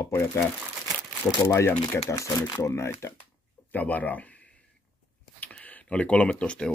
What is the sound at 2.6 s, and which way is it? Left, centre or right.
Speech, left.